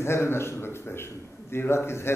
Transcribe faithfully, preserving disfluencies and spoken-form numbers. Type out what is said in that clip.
Have a national expression. The Iraqis had.